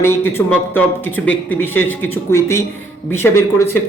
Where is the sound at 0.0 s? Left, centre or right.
Centre.